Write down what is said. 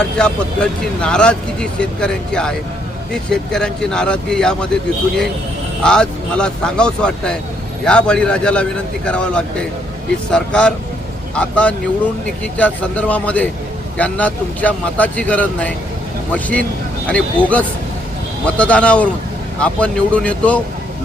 सरकारच्या बद्दलची नाराजगी जी शेतकऱ्यांची आहे, ती शेतकऱ्यांची नाराजगी यामध्ये दिसून येईल. आज मला सांगावंसं वाटतंय, या बळीराजाला विनंती करावी लागते की सरकार आता निवडणुकीच्या संदर्भामध्ये त्यांना तुमच्या मताची गरज नाही. मशीन आणि बोगस मतदानावरून आपण निवडून येतो.